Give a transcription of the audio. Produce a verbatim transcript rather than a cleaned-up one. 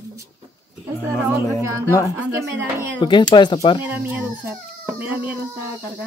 Esta era otra que anda. No. Es que me da miedo. ¿Por qué es para destapar? Me da miedo usar. Me da miedo estar cargando.